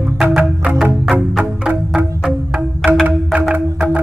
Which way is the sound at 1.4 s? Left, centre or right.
Right.